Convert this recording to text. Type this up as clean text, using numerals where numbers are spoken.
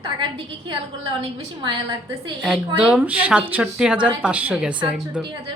টাকার দিকে খেয়াল করলে অনেক বেশি মায়া লাগতেছে। এই একদম কয়েকটা জিনিস 67,500 গেছে একদম। 67,000।